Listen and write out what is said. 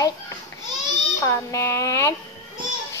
Like, comment.